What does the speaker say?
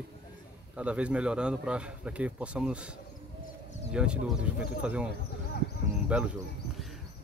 Cada vez melhorando para que possamos, diante do Juventude, fazer um belo jogo.